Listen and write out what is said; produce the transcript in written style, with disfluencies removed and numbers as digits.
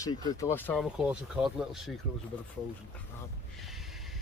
Secret, the last time I caught a cod, little secret was a bit of frozen crab.